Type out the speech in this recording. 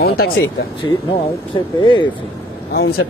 ¿A un taxista? Sí, no, a un CPF. A un CPF.